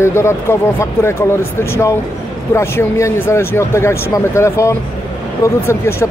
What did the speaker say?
Dodatkową fakturę kolorystyczną, która się mieni niezależnie od tego, jak trzymamy telefon. Producent jeszcze